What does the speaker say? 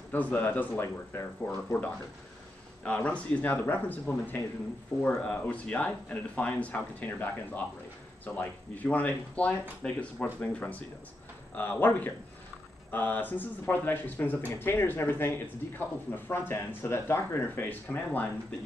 Does the legwork there for Docker. Runc is now the reference implementation for OCI, and it defines how container backends operate. So like, if you want to make it compliant, make it support the things runc does. Why do we care? Since this is the part that actually spins up the containers and everything, it's decoupled from the front end, so that Docker interface command line that